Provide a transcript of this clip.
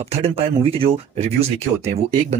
अब third umpire movie के जो रिव्यूज लिखे होते हैं वो एक।